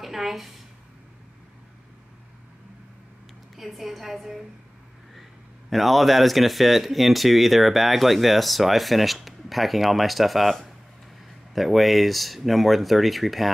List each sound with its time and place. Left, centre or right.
0.0 s a woman's voice: centre
3.5 s speech: centre
5.7 s speech: centre